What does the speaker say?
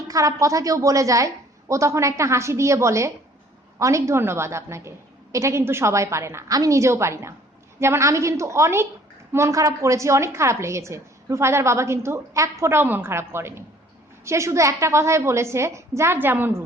খারাপ কথা কেউ বলে যায়, ও তখন একটা হাসি দিয়ে বলে, অনেক ধন্যবাদ আপনাকে। এটা কিন্তু সবাই পারে না, আমি নিজেও পারি না। যেমন আমি কিন্তু অনেক মন খারাপ করেছি, অনেক খারাপ লেগেছে, রুফায়দার বাবা কিন্তু এক ফোঁটাও মন খারাপ করেনি। সে শুধু একটা কথাই বলেছে, যার যেমন রুচি।